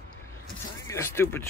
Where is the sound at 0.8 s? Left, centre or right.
Centre.